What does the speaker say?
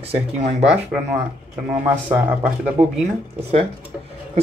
Certinho lá embaixo, para não amassar a parte da bobina, tá certo?